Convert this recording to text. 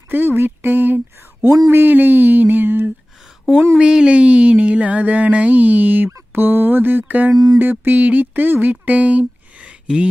விட்டேன். உன் விழியினில், உன் விழியினில் அதனை இப்போது கண்டு பிடித்து விட்டேன்.